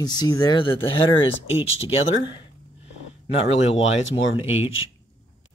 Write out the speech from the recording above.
You can see there that the header is H together. Not really a Y, it's more of an H.